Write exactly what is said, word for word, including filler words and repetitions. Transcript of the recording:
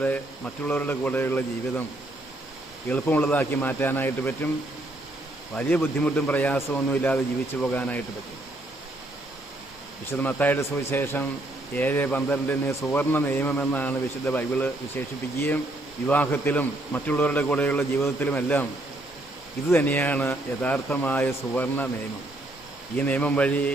മറ്റുള്ളവരുടെ കൂടെയുള്ള ജീവിതം എളുപ്പമുള്ളതാക്കി മാറ്റാനായിട്ട് പറ്റും. വലിയ ബുദ്ധിമുട്ടും പ്രയാസമൊന്നുമില്ലാതെ ജീവിച്ചു പോകാനായിട്ട് പറ്റും. വിശുദ്ധ മത്തായിയുടെ സുവിശേഷം ഏഴ് പന്ത്രണ്ടിന് സുവർണ നിയമമെന്നാണ് വിശുദ്ധ ബൈബിള് വിശേഷിപ്പിക്കുകയും വിവാഹത്തിലും മറ്റുള്ളവരുടെ കൂടെയുള്ള ജീവിതത്തിലുമെല്ലാം ഇത് തന്നെയാണ് യഥാർത്ഥമായ സുവർണ നിയമം. ഈ നിയമം വഴി.